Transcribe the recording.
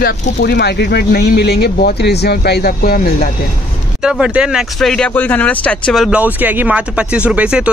आपको पूरी मार्केट में नहीं मिलेंगे, बहुत ही रीजनेबल प्राइस आपको यहाँ मिल जाते हैं। तरफ बढ़ते हैं, नेक्स्ट वैरायटी आपको दिखाने वाला स्ट्रेचेबल ब्लाउज की आएगी मात्र 25 रुपए से। तो।